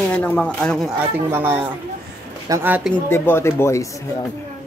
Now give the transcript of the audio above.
Yan ang ating devote boys. Ayan.